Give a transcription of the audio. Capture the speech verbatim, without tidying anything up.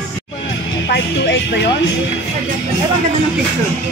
five two eight ba yun? Pero ang ganda ng picture.